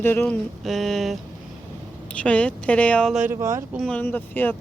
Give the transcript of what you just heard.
Şöyle tereyağları var. Bunların da fiyatı.